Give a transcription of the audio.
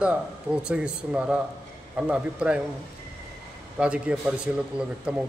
ప్రోత్సహిస్తున్నారా అన్న అభిప్రాయం రాజకీయ పరిశీలకుల్లో వ్యక్తమవుతుంది.